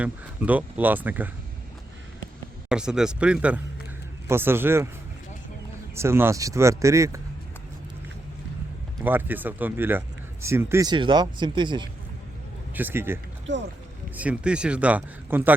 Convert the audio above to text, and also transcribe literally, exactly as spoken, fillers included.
До власника. Mercedes Sprinter, пасажир. Це в нас четвертий рік. Вартість автомобіля сім тисяч, да? сім тисяч? Чи скільки? сім тисяч, да. Контакт.